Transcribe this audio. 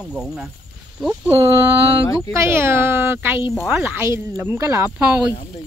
Ruộng nè. Rút cái cây bỏ lại lụm cái lợp thôi.